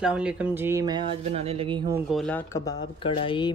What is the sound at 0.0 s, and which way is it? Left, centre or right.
Speech, centre.